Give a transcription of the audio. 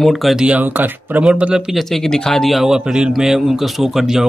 कर दिया होगा, काफ़ी प्रमोट मतलब कि जैसे कि दिखा दिया होगा, फिर रील में उनको शो कर दिया होगा।